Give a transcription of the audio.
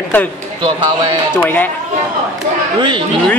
ตึก จัวพาแว จ่วยแก เฮ้ย